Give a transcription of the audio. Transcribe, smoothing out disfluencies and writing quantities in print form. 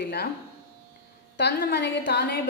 ತನ್ನ ಮನೆಗೆ ತಾನೇ.